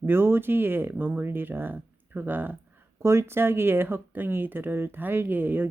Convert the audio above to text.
묘지에 머물리라. 그가 골짜기의 흙덩이들을 달게.